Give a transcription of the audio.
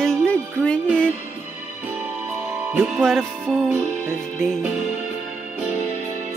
Regret. Look what a fool I've been.